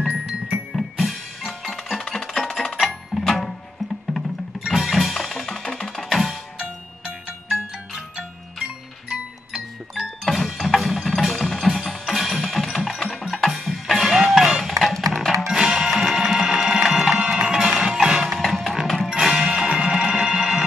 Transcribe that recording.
(no speech)